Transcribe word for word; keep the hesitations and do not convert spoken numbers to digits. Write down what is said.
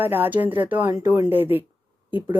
రాజేంద్రతో అంటూ ఉండేది. ఇప్పుడు.